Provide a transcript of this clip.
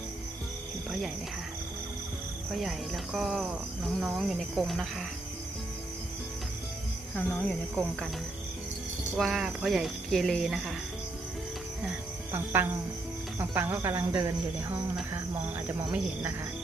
เห็นพ่อใหญ่ไหมคะ พ่อใหญ่แล้วก็น้องๆอยู่ในกรงนะคะ น้องๆอยู่ในกรงกัน ว่าพ่อใหญ่เกเรนะคะ อ่ะปังปังปังปังก็กำลังเดินอยู่ในห้องนะคะ มองอาจจะมองไม่เห็นนะคะ